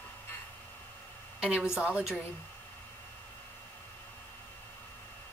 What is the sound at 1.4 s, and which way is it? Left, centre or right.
Speech, centre.